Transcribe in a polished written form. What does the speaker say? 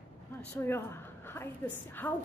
I'll show you how